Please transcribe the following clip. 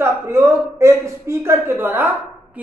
का प्रयोग एक स्पीकर के द्वारा।